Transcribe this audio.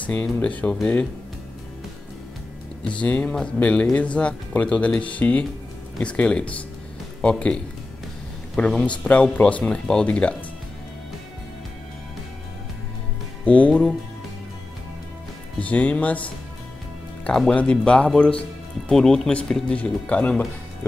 Deixa eu ver. Gemas, beleza. Coletor de elixir, esqueletos. Ok. Agora vamos para o próximo, né? Baú de grátis. Ouro, gemas, cabana de bárbaros e por último espírito de gelo. Caramba, eu